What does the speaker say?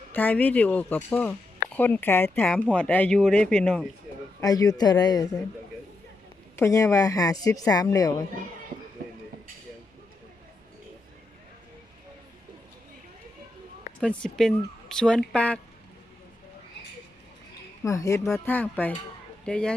ถ่ายวิดีโอก็พอ คนขายถามฮอดอายุเด้พี่น้อง อายุเท่าไรว่าซั่น พ่อใหญ่ว่า 53 แล้วว่าซั่น เพิ่นสิเป็นสวน parc มาเห็นบ่ทางไป เดี๋ยวยาย